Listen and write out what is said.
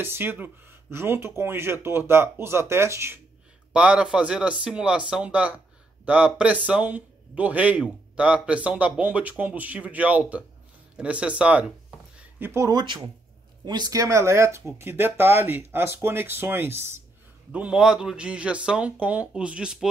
Fornecido junto com o injetor da Usatest para fazer a simulação da pressão do reio, tá? Pressão da bomba de combustível de alta. É necessário. E por último, um esquema elétrico que detalhe as conexões do módulo de injeção com os dispositivos.